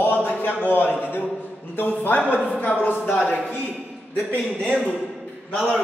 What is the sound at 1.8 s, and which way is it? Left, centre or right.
A woman's voice, left.